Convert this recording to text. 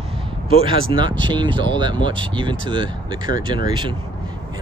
Boat has not changed all that much, even to the current generation. And